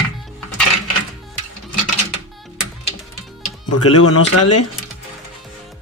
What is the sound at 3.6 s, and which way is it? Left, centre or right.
Speech, left.